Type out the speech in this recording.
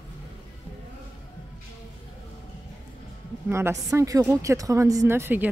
Voilà, 5,99 € également.